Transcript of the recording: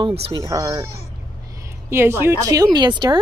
Home, sweetheart. Yes, you too, mister.